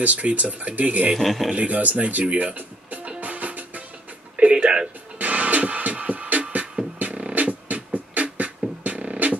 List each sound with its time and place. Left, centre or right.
0.0 s speech: right
1.1 s speech: centre
1.5 s speech: right
3.2 s music: right
4.6 s music: right
5.2 s music: right